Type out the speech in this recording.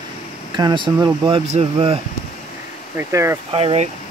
Kind of some little blebs of right there of pyrite.